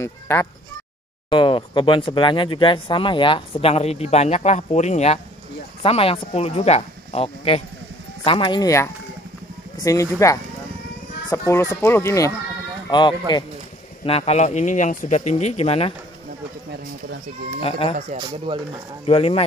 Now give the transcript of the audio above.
Mantap. Oh, kebun sebelahnya juga sama ya, sedang ready banyak lah puring ya. Iya. Sama yang 10 juga. Oke. Sama ini ya. Kesini juga. 10 10 gini. Oke. Nah, kalau ini yang sudah tinggi gimana? Nah, pucuk merah yang ukuran segini kita kasih harga 25-an. 25.